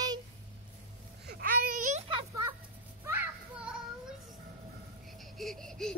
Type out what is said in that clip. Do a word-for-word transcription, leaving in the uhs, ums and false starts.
And you can pop bubbles.